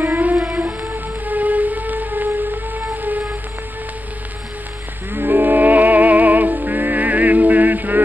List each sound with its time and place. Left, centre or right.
0.1 s music: right
0.5 s music: right
0.9 s music: right
2.4 s a sound: right
5.1 s music: right